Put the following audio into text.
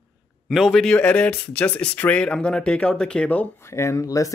No video edits, just straight. I'm gonna take out the cable and let's